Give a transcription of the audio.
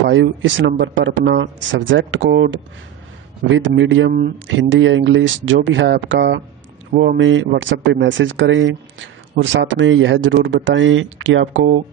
5 इस नंबर पर अपना subject code with medium Hindi या इंग्लिश जो भी है आपका, वो हमें व्हाट्सएप पे मैसेज करें और साथ में यह ज़रूर बताएं कि आपको।